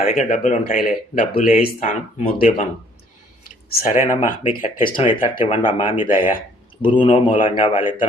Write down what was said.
దగ్గర డబ్బులు ఉంటాయిలే, డబ్బులే ఇస్తాను, ముద్దు ఇవ్వను. సరేనమ్మా, మీకు ఎట్ట ఇష్టం అయితే అట్ట ఇవ్వండి అమ్మా, మీ దయ. బ్రూనో మూలంగా వాళ్ళిద్దరి.